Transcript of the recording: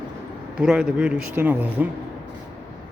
Burayı da böyle üstten alalım.